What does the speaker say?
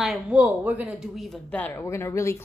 Whoa, we're going to do even better. We're going to really